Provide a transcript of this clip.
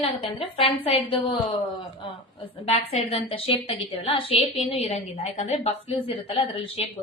ಏನಾಗುತ್ತೆ ಅಂದ್ರೆ, front side, back side ಅಂತ ಶೇಪ್ ತೆಗಿತೀವಲ್ಲ, ಆ ಶೇಪ್ ಏನು ಇರಂಗಿಲ್ಲ. ಯಾಕಂದ್ರೆ ಬಫ್ ಸ್ಲೀವ್ಸ್ ಇರುತ್ತಲ್ಲ, ಅದರಲ್ಲಿ ಶೇಪ್.